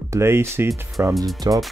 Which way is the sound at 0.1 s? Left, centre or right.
Right.